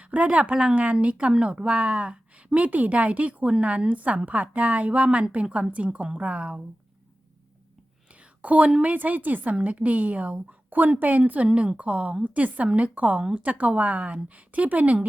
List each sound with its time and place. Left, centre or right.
0.0 s speech: right
0.5 s speech: centre
0.8 s a woman's voice: right
8.4 s a woman's voice: right